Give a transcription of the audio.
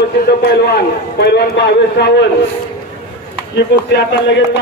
प्रसिद्ध पैलवान पैलवान भावेश सावंत ही कुस्ती आता लगेच.